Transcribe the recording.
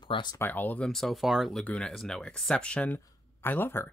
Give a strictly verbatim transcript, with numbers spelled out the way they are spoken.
Impressed by all of them so far. Lagoona is no exception. I love her.